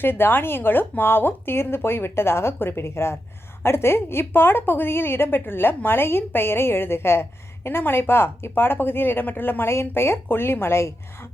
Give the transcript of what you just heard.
தானியங்களும் மாவும் தீர்ந்து போய் விட்டதாக குறிப்பிடுகிறார். அடுத்து இப்பாடப்பகுதியில் இடம்பெற்றுள்ள மலையின் பெயரை எழுதுக. என்ன மலைப்பா? இப்பாடப்பகுதியில் இடம்பெற்றுள்ள மலையின் பெயர் கொல்லிமலை.